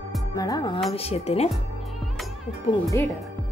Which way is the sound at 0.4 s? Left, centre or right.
Centre.